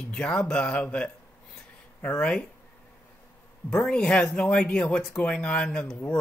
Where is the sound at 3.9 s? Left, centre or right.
Centre.